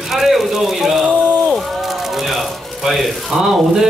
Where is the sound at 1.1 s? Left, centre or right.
Centre.